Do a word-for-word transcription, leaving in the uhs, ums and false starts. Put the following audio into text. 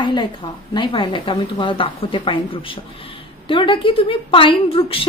पाहिलाय का? नाही पाहिलाय का? मी तुम्हाला दाखवते पाईन वृक्ष. ते म्हणतात की तुम्ही पाईन वृक्ष.